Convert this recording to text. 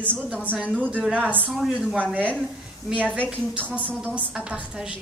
Autres dans un au-delà à 100 lieues de moi-même, mais avec une transcendance à partager.